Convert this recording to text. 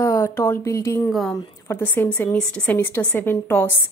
Tall building for the same semester, semester 7 TOS.